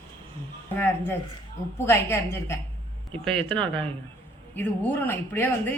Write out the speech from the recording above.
அரிஞ்சாச்சு. உப்பு காய்க்க அரிஞ்சிருக்கேன். இப்போ எத்தனை நாள் காய வைக்கணும்? இது ஊறணும். இப்படியே வந்து.